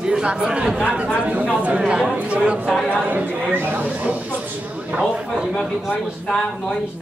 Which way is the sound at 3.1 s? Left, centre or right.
Right.